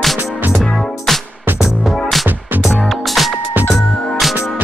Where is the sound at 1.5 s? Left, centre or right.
Centre.